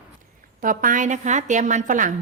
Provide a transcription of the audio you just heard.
ต่อไปนะคะ เตรียมมันฝรั่ง